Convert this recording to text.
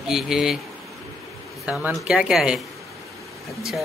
है सामान क्या क्या है? अच्छा।